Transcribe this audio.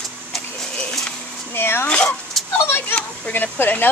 Okay, now Oh my god. We're going to put another.